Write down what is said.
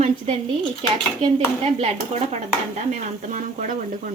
మంచిదండి. ఈ క్యాప్సికమ్ తింటే బ్లడ్ కూడా పడద్దంట. మేము అంతమానం కూడా వండుకుంటాం.